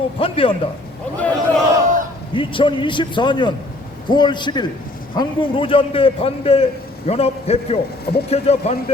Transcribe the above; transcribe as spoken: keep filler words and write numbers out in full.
반대한다. 반대한다. 이천이십사 년 구월 십 일 한국 로잔대 반대 연합 대표 목회자 반대.